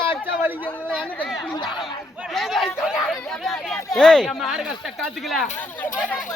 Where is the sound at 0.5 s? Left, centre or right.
Left.